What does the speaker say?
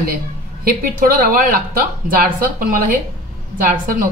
हे पीठ थोडं रवाळ लागतं, जाडसर, पण मला हे जाडसर नव्हतं.